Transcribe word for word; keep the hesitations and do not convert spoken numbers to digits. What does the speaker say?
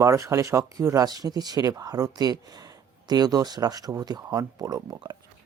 বারো সালে সক্রিয় রাজনীতি ছেড়ে ভারতের ত্রয়োদশ রাষ্ট্রপতি হন প্রণব মুখার্জি।